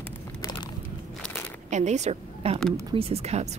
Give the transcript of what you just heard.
And these are Reese's Cups.